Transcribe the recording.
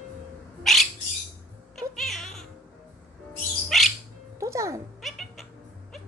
도전!